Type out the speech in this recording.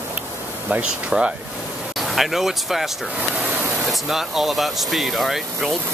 Nice try. I know it's faster. It's not all about speed, all right? Build